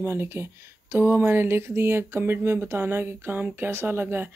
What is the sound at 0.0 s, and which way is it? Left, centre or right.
Speech, right.